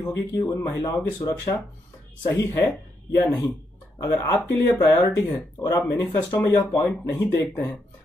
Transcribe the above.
होगी कि उन महिलाओं की सुरक्षा सही है या नहीं। अगर आपके लिए प्रायोरिटी है और आप मैनिफेस्टो में यह पॉइंट नहीं देखते हैं।